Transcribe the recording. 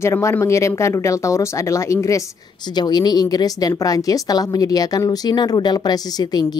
Jerman mengirimkan rudal Taurus adalah Inggris. Sejauh ini Inggris dan Prancis telah menyediakan lusinan rudal presisi tinggi.